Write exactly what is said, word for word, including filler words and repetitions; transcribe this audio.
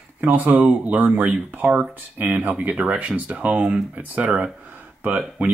It can also learn where you've parked and help you get directions to home, et cetera. But when you